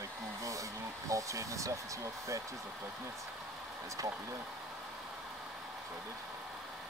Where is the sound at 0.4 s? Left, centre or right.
Right.